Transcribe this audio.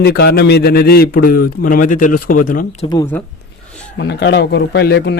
కారణం ఏది అనేది ఇప్పుడు మనమైతే తెలుసుకోబోతున్నాం. చెప్పు సార్. మన కాడ ఒక రూపాయి లేకున్నా.